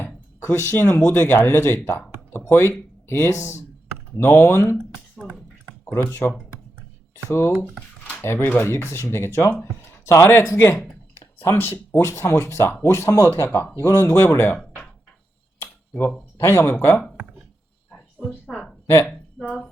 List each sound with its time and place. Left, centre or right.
0.0 s speech: left
5.1 s speech: right
6.1 s speech: left
16.4 s speech: left
18.4 s a woman's voice: centre